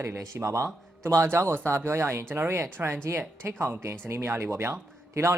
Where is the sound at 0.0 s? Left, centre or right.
Right.